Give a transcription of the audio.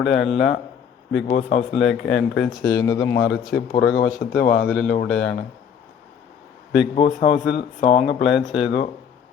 അല്ല big boss ഹൗസിലേക്ക് entry ചെയ്യുന്നത്, മറിച്ച് പുറകുവശത്തെ വാതിലിലൂടെയാണ്. ബിഗ് ബോസ് ഹൗസിൽ സോങ് പ്ലേ ചെയ്തു.